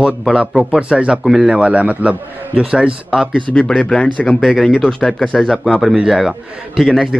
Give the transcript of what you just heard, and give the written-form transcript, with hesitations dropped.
बहुत बड़ा proper size आपको मिलने वाला है। मतलब जो साइज़ आप किसी भी बड़े ब्रांड से कंपेयर करेंगे तो उस टाइप का साइज़ आपको यहाँ पर मिल जाएगा, ठीक है। नेक्स्ट।